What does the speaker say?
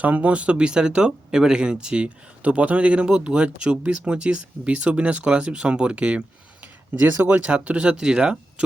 সমস্ত বিস্তারিত এবার রেখে নিচ্ছি। তো প্রথমে দেখে নেব 2024-25 বিশ্ববিন্যাস স্কলারশিপ সম্পর্কে। যে সকল ছাত্রছাত্রীরা